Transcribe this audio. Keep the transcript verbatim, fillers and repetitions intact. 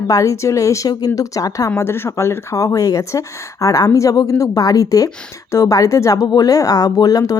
বাড়ি চলে এসেও কিন্তু চাটা আমাদের সকালের খাওয়া হয়ে গেছে। আর আমি যাব কিন্তু বাড়িতে, তো বাড়িতে যাব বলে বললাম তোমার।